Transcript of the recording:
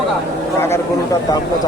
কাকার গরুটার দামটা।